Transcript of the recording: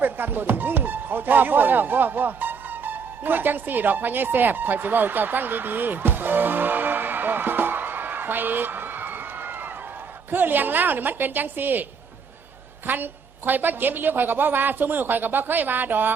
เป็นกันบ่นี่มึงเข้าใจอยู่ พ่อแล้วพ่อ คือจังสี่ดอกพญายแซบข่อยสิเว้าเจ้าฟังดีๆ ข่อย คือเลี้ยงเล่านี่มันเป็นจังสี่ คันข่อยบ่เก็บอีหลีข่อยก็บ่ว่าซุมือข่อยก็บ่เคยว่าดอก